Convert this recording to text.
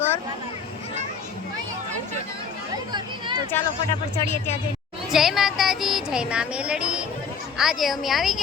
તો ચાલો ફટાફટ ચડીએ ત્યાં જઈને. જય માતાજી, જય મા મેલડી. આજે અમે આવી ગયા.